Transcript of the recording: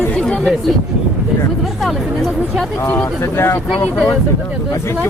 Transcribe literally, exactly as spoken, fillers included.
Ми зверталися не назначати цю людину, тому що це іде доведе до ескалації.